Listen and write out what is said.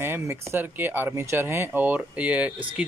Mixer के armature हैं और ये इसकी।